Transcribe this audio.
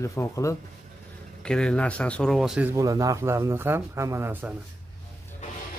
Telefon qilib kerakli narsani so'rab olsangiz bo'ladi, narxlarini ham, hamma narsani.